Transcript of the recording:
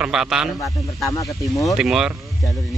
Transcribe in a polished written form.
Perempatan. Perempatan pertama ke timur. Timur. Jalur ini.